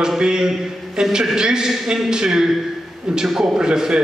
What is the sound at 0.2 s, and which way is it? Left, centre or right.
A man's voice, centre.